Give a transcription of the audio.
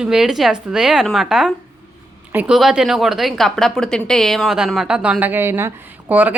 వేడి చేస్తుంది అనమాట. ఎక్కువగా తినకూడదు, ఇంకా అప్పుడప్పుడు తింటే ఏమవుతుంది అనమాట. దొండకాయ అయినా కూరగాయ.